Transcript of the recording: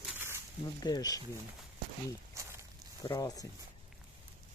Ну де ж він, мій красень?